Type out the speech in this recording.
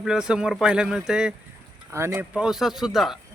आपल्याला समोर पाहायला मिळतंय आणि पावसात सुद्धा.